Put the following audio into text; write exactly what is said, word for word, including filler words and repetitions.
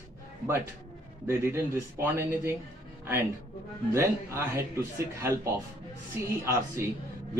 But they didn't respond anything, and then I had to seek help of C E R C.